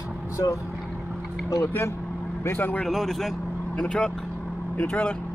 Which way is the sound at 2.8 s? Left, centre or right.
Centre.